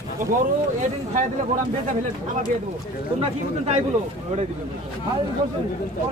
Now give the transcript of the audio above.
গরু এদিন খাইয়ে দিলে গরু আমি বেচে ফেলে আবার দিয়ে দেবো। তোমরা কি বলছেন তাই বলো।